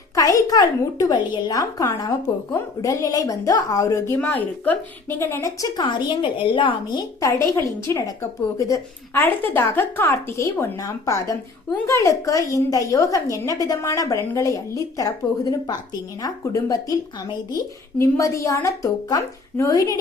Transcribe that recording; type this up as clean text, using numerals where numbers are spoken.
கை கால் மூட்டு வலி எல்லாம் காணாம போகும். உடல்நிலை ஆரோக்கியமா இருக்கும். நீங்க நினைச்ச காரியங்கள் எல்லாமே தடைகளின்றி நடக்க போகுது. அடுத்ததாக கார்த்திகை 1ஆம் பாதம். உங்களுக்கு இந்த யோகம் என்ன விதமான பலன்களை அள்ளி தரப்போகுதுன்னு பார்த்தீங்கன்னா, குடும்பத்தில் அமைதி, நிம்மதியான தூக்கம், நோய்.